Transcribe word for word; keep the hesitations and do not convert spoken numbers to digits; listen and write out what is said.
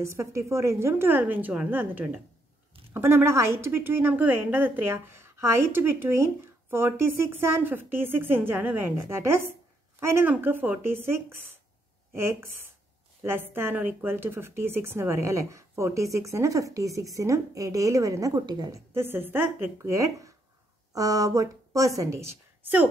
Fifty four ഇഞ്ചും twelve ഇഞ്ചും ആണെന്ന് തന്നിട്ടുണ്ട്. അപ്പോൾ നമ്മുടെ ഹൈറ്റ് ബിറ്റ്വീൻ നമുക്ക് വേണ്ടത് എത്രയാണ്? Height between forty six and fifty six ഇഞ്ചാണ് വേണ്ടത്. That is, അതിനെ നമുക്ക് forty six X less than or equal to fifty six എന്ന് പറയും, അല്ലേ? ഫോർട്ടി സിക്സിനും ഫിഫ്റ്റി സിക്സിനും ഇടയിൽ വരുന്ന കുട്ടികൾ. This is the required what percentage. So.